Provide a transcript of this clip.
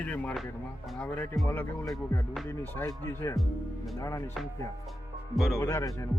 જોઈએ માર્કેટમાં, પણ આ વેરાયટીમાં અલગ એવું લાગ્યું કે આ ડુંડીની સાઇઝ જે છે અને દાણાની સંખ્યા વધારે છે અને.